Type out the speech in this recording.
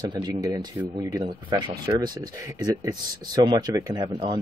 Sometimes you can get into when you're dealing with professional services is it's so much of it can have an on.